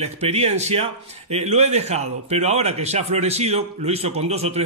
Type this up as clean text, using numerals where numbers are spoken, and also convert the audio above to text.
La experiencia, lo he dejado, pero ahora que ya ha florecido, lo hizo con dos o tres.